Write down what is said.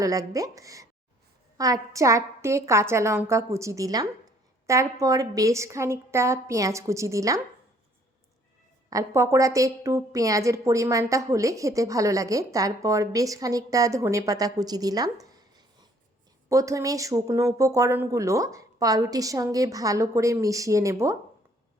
লাগবে। আর 4টে কাঁচা লঙ্কা কুচি দিলাম। তারপর বেশ খানিকটা পেঁয়াজ কুচি দিলাম। আর পকোড়াতে একটু পেঁয়াজের পরিমাণটা হলে খেতে ভালো লাগে। তারপর বেশ খানিকটা ধনে পাতা কুচি দিলাম। প্রথমে শুকনো উপকরণগুলো পাউরুটির সঙ্গে ভালো করে মিশিয়ে নেব।